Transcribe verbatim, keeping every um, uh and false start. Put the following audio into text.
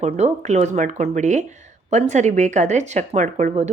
ಕೊಂಡು ಕ್ಲೋಸ್ ಮಾಡ್ಕೊಂಡ್ಬಿಡಿ. ಒಂದು ಸರಿ ಬೇಕಾದರೆ ಚೆಕ್ ಮಾಡ್ಕೊಳ್ಬೋದು.